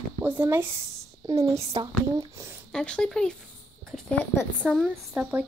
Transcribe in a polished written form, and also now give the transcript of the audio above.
Was in my mini stocking. Actually pretty could fit, but some of the stuff like